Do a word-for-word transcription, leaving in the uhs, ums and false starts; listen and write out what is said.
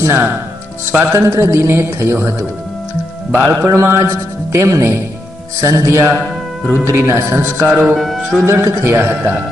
ના સ્વાતંત્ર્ય દિને થયો હતો. બાળપણમાં જ તેમને સંધ્યા, રુદ્રીના સંસ્કારો સુદૃઢ થયા હતા.